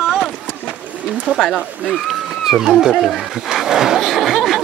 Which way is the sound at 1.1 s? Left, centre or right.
Right.